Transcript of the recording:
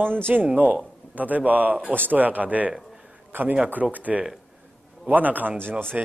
本人の例えばおしとやかで髪が黒くて和な感じの性。